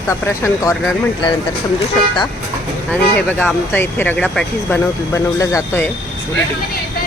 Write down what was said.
Prashant corner म्हटल्यानंतर समजू शकता. आणि हे बघा, आमचा इथे रगडा पॅटीस बनवलं जातोय.